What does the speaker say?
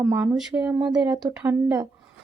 মানুষ হয়ে আমাদের এত ঠান্ডা।